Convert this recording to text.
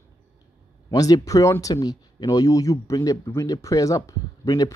Once they pray unto me, you bring their prayers up. Bring their